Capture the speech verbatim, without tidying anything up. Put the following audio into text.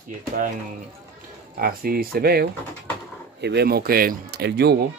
Y está en, así se ve. Y vemos que el yugo.